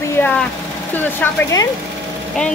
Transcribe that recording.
the shop again. And